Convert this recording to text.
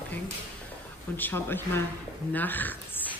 Und schaut euch mal nachts.